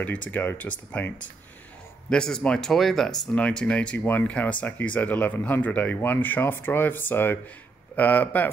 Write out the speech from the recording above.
Ready to go, just the paint. This is my toy. That's the 1981 Kawasaki Z1100 A1 shaft drive. So about